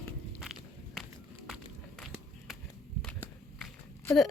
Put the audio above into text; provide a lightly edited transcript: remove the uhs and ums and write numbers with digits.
അത്.